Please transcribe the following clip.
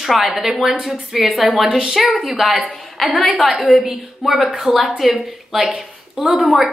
Try, that I wanted to experience, that I wanted to share with you guys. And then I thought it would be more of a collective, like a little bit more